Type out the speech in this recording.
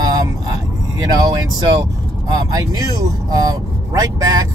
You know, and so I knew right back.